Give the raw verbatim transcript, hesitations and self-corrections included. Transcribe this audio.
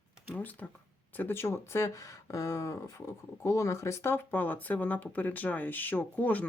Ну, ось так. Це до чого? Це е, ф- колона хреста впала, це вона попереджає, що кожна.